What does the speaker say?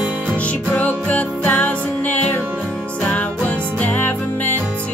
She broke 1,000 heirlooms I was never meant to.